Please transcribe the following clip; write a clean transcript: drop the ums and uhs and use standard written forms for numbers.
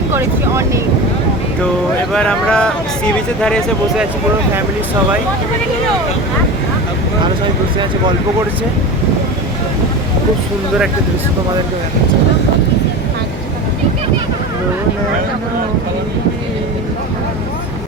করেছি অনেক। তো এবার আমরা সি বিচের ধারে এসে বসে আছি, পুরো ফ্যামিলির সবাই। আরও সবাই বসে আছে, গল্প করছে। খুব সুন্দর একটা দৃশ্য তোমাদেরকে দেখাচ্ছে।